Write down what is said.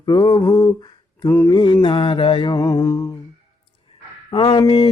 প্রভু তুমি নারায়ণ। আমি।